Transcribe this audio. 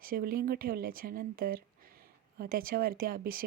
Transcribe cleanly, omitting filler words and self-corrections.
शिवलिंग ठेवल्याच्या नंतर त्याच्यावरती अभिषेक.